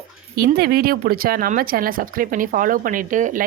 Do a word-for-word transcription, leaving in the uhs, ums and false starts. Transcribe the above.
இந்த வீடியோ பிடிச்சா நம்ம சேனலை சப்ஸ்கிரைப் பண்ணி ஃபாலோ பண்ணிவிட்டு.